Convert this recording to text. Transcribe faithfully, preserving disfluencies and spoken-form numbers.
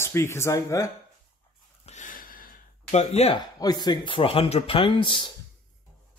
Speakers out there. But yeah, I think for a hundred pounds,